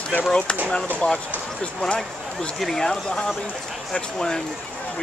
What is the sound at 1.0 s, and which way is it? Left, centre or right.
Speech, left.